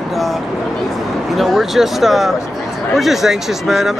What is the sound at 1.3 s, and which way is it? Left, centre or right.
Speech, centre.